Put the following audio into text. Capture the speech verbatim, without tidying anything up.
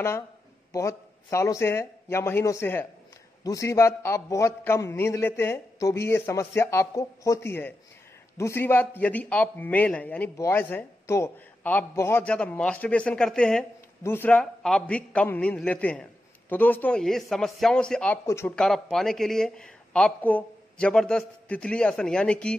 बहुत सालों से है या महीनों से है। दूसरी बात, आप बहुत कम नींद लेते हैं तो भी ये समस्या आपको होती है। दूसरी बात, यदि आप मेल हैं यानी बॉयज हैं तो आप बहुत ज़्यादा मास्टरबेशन करते हैं। दूसरा, आप भी कम नींद लेते हैं। तो दोस्तों, ये समस्याओं से आपको छुटकारा पाने के लिए आपको ज़बरदस्त तितली आसन यानी कि।